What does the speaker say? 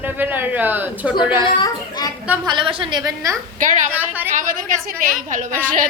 নেবেন আর ছোটরা একদম ভালোবাসা নেবেন না, কারণ আমাদের কাছে নেই ভালোবাসা।